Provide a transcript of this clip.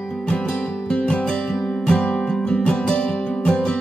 (no speech)